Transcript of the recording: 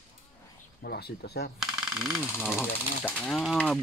Malakas ito, sir.